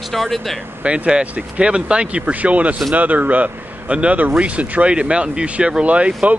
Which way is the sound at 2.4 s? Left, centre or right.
Right.